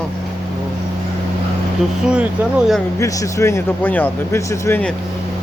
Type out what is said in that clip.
Тусуються, ну як більші свині, то понятно. Більші свині.